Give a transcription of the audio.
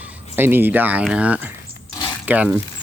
ไอ้นี่ได้นะฮะ แก่น